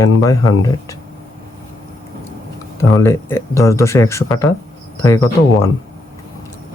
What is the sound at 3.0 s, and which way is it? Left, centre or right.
A man's voice, centre.